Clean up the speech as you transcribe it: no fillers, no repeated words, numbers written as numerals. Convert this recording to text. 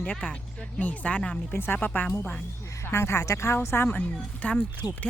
รยากาศนี่สาน้ำนี่เป็นสาประปาหมู่บ้าน นางถาจะเข้าซ้ำอันซ้ำถูกเทียน